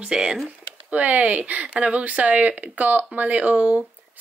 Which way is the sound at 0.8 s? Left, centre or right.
Right.